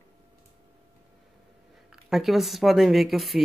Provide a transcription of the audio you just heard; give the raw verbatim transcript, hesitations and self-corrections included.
Aqui vocês podem ver que eu fiz.